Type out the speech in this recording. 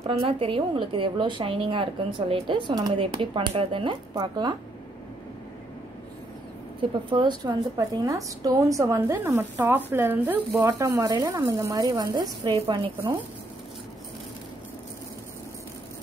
அப்புறம் தான் தெரியும் உங்களுக்கு இது எவ்வளோ ஷைனிங்காக இருக்குன்னு சொல்லிட்டு. ஸோ நம்ம இதை எப்படி பண்ணுறதுன்னு பார்க்கலாம். ஸோ இப்போ ஃபர்ஸ்ட் வந்து பார்த்திங்கன்னா ஸ்டோன்ஸை வந்து நம்ம டாப்லேருந்து பாட்டம் வரையில் நம்ம இந்த மாதிரி வந்து ஸ்ப்ரே பண்ணிக்கணும்.